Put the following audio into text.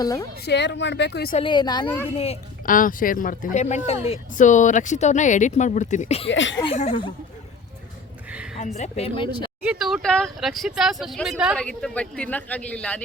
Share ಮಾಡಬೇಕು ಈ ಸಲ, ನಾನು ಇದ್ದೀನಿ. ಹಾಂ, ಶೇರ್ ಮಾಡ್ತೀನಿ. ಪೇಮೆಂಟ್ ಅಲ್ಲಿ. ಸೊ ರಕ್ಷಿತ್ ಅವ್ರನ್ನ ಎಡಿಟ್ ಮಾಡ್ಬಿಡ್ತೀನಿ. ಅಂದ್ರೆ ಪೇಮೆಂಟ್. ಹೇಗಿತ್ತು ಊಟ ರಕ್ಷಿತಾ, ಸುಷ್ಮಿತಾ? ಆಗಿತ್ತು, ಬಟ್ ತಿನ್ನಕ್ಕಾಗ್ಲಿಲ್ಲ.